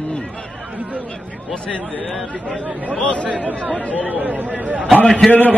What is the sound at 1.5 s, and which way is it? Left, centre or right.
Speech, left.